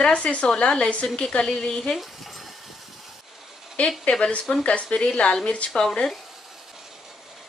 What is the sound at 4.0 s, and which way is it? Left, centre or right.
A woman's voice, left.